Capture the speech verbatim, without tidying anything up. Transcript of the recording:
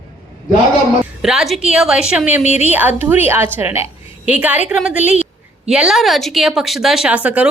ಜಾಗ. ರಾಜಕೀಯ ವೈಷಮ್ಯ ಮೀರಿ ಅದ್ಧೂರಿ ಆಚರಣೆ. ಈ ಕಾರ್ಯಕ್ರಮದಲ್ಲಿ ಎಲ್ಲ ರಾಜಕೀಯ ಪಕ್ಷದ ಶಾಸಕರು.